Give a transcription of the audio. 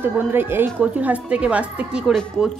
তো বন্ধুরা, এই কচুর হাত থেকে বাঁচতে কী করে? কচু।